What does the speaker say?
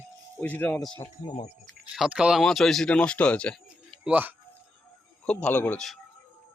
ওই সিটে আমাদের সাতখানা মাছ আছে। সাতখানা মাছ ওই সিটে নষ্ট হয়েছে। বাহ, খুব ভালো করেছো।